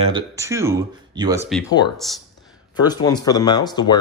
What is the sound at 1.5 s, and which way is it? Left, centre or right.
Speech, centre.